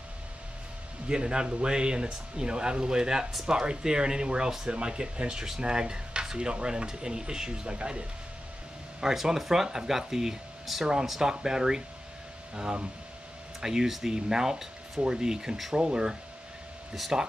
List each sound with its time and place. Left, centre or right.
1.0 s speech: right
9.0 s speech: centre
16.9 s speech: centre